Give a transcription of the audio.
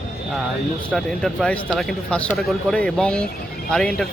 আর Nusrat enterprise তারা কিন্তু first শটে গোল করে এবং আর।